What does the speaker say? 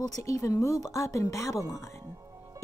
To even move up in Babylon.